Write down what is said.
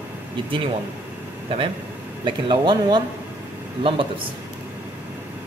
يديني 1، تمام؟ لكن لو 1 1 اللمبة تفصل.